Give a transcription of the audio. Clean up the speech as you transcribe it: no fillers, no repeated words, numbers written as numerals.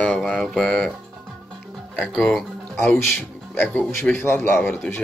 Ona je úplně jako, a už, jako už vychladla, protože.